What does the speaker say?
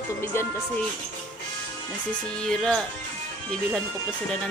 Tubigan kasi nasisira. Bibilhan ko pa sila ng